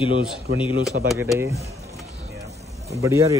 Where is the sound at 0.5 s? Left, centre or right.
Centre.